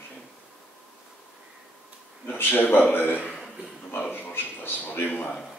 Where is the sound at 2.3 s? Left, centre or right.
Left.